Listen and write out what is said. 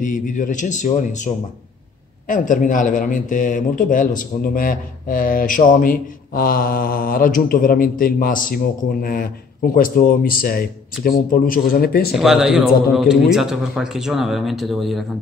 Di video recensioni, insomma. È un terminale veramente molto bello, secondo me Xiaomi ha raggiunto veramente il massimo con questo Mi 6. Sentiamo un po' Lucio cosa ne pensa, che l'ha Guarda, io l'ho utilizzato anche lui. utilizzato per qualche giorno, veramente devo dire che è un